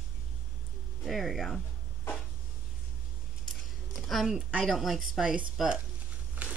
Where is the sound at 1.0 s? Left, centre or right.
Centre.